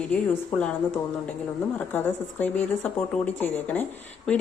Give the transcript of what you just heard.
Video useful ആണെന്ന് തോന്നുന്നുണ്ടെങ്കിൽ ഒന്ന് മറക്കാതെ സബ്സ്ക്രൈബ് ചെയ്ത് സപ്പോർട്ട് കൂടി ചെയ്തേക്കണേ.